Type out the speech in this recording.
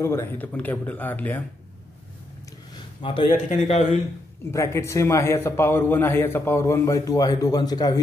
बरोबर आहे. इथं पण कॅपिटल आर लिहा. मग आता या ठिकाणी काय होईल? ब्रॅकेट सेम आहे, याचा पॉवर वन आहे, याचा पॉवर 1/2 आहे, दोघांचे काय होईल?